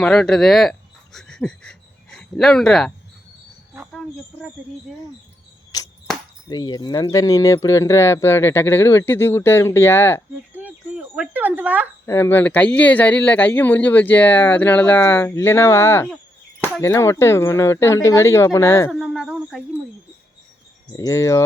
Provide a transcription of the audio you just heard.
மரம் வெட்டுறது என்ன பண்ணுற? பார்த்தா உனக்கு எப்படிடா தெரியுது? இது என்னந்த நீ இப்படி பண்ணுற? இப்போ டக்கு டக்குன்னு வெட்டி தூக்கி விட்டே இருந்துட்டியா? வெட்டு வெட்டு வந்து வா. கையே சரியில்லை, கையை முறிஞ்சு போச்சு, அதனால தான். இல்லைன்னா வா, இல்லைன்னா ஒட்டை உன்னை வெட்ட சொல்லிட்டு வேடிக்கை பார்ப்பனே. சொன்னோம்னா தான் உனக்கு கை முறியுது. ஐயோ.